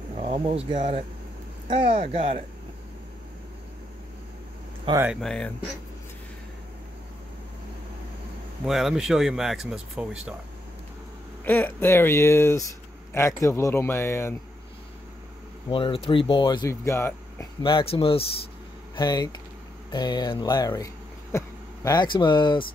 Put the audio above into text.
Almost got it. Ah, got it. All right, man. Well, let me show you Maximus before we start. Yeah, there he is. Active little man. One of the three boys we've got. Maximus, Hank, and Larry. Maximus.